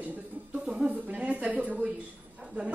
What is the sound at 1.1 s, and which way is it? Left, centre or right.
Speech, right.